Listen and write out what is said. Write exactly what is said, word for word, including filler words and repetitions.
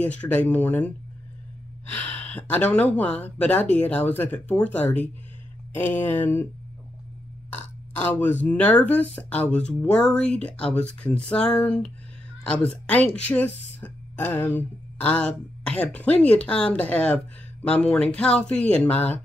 Yesterday morning. I don't know why, but I did. I was up at four thirty, and I, I was nervous. I was worried. I was concerned. I was anxious. Um, I had plenty of time to have my morning coffee and my